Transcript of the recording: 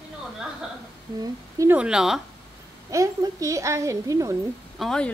พี่หนุนเหรอ พี่หนุนเหรอ เอ๊ะ เมื่อกี้อาเห็นพี่หนุน อ๋ออยู่